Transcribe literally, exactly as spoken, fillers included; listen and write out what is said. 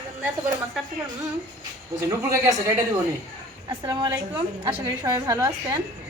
এত বড় মাছ কাটতে পারবো? বলছি নুপুর কাকি আছে, কেটে দিব নি। আসসালামু আলাইকুম, আশা করি সবাই ভালো আছেন।